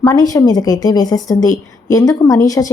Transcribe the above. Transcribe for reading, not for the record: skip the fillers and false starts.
మనీష మీదకైతే వేసేస్తుంది. ఎందుకు మనీష?